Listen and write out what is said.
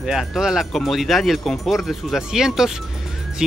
Vea toda la comodidad y el confort de sus asientos.